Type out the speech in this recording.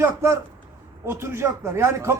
Oturacaklar. Yani kapı